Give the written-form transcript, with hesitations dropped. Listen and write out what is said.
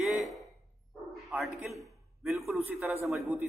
ये आर्टिकल बिल्कुल उसी तरह से मजबूती।